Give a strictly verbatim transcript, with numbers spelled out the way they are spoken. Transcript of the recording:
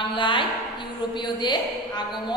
বাংলায় ইউরোপীয়দের আগমন।